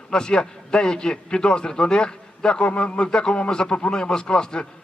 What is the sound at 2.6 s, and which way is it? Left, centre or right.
A man's voice, left.